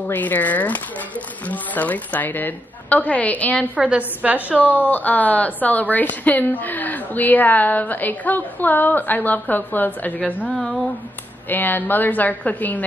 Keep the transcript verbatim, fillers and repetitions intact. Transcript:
Later. I'm so excited. Okay, and for the special uh, celebration, we have a Coke float. I love Coke floats, as you guys know. And mothers are cooking.